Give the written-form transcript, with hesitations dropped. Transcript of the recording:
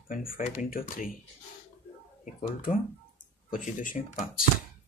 0.5 into 3 equal to 25.5।